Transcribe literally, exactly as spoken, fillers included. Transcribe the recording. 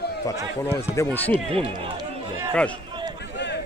Față acolo, vedem un șut bun, blocaj.